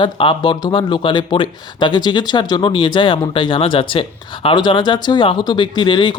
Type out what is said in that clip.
Up Bardhaman লোকালে পড়ে তাকে চিকিৎসার জন্য নিয়ে যায়, এমনটাই জানা যাচ্ছে। আরও জানা যাচ্ছে, ওই আহত ব্যক্তি রেলেই।